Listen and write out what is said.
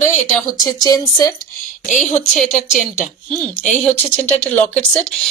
এটা হচ্ছে chain set, এই হচ্ছে এটার চেনটা, এই হচ্ছে চেনটা, এটা লকেট সেট।